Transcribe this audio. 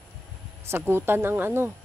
Sagutan ang ano.